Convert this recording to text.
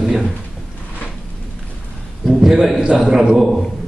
부패가 있다 하더라도.